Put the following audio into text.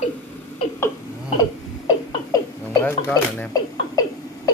Con mới cũng có nè anh em.